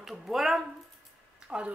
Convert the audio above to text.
Molto buona, adoro.